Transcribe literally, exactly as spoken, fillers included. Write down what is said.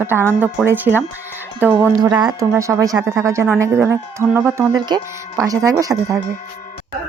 আনন্দ করেছিলাম। তো বন্ধুরা, তোমরা সবাই সাথে থাকার জন্য অনেক অনেক ধন্যবাদ তোমাদেরকে। পাশে থাকবে, সাথে থাকবে।